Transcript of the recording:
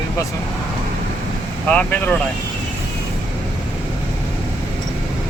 पासून हा main road आहे.